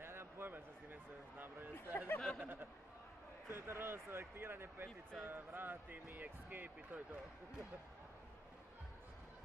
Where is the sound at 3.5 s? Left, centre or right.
Right.